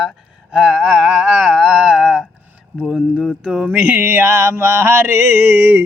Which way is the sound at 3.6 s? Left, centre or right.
Right.